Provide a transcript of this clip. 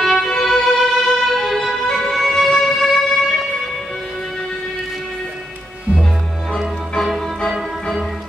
(no speech)